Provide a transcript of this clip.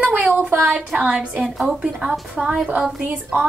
The wheel 5 times and open up 5 of these